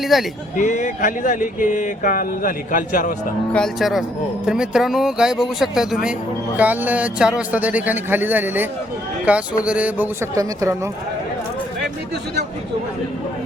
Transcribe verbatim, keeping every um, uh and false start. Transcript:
झाली? ते खाली झाली की काल झाली, काल चार वाजता. काल चार वाजता. तर मित्रांनो, गाय बघू शकता तुम्ही, काल चार वाजता त्या ठिकाणी खाली झालेले. कास वगैरे बघू शकता मित्रांनो.